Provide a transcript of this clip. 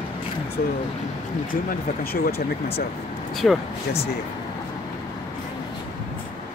So, would you mind if I can show you what I make myself? Sure. Just here.